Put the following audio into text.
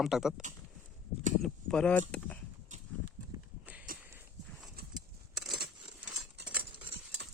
टाकतात आणि परत.